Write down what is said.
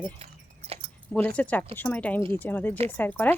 বলেছে 4টের সময় টাইম দিয়েছে আমাদের যে স্যার করায়।